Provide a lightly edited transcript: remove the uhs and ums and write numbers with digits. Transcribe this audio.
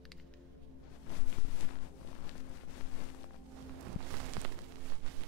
(no speech)